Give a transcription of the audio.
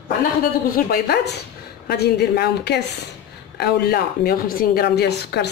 غناخذ هذوك زوج بيضات، غادي ندير معاهم كاس اولا 150 غرام ديال السكر.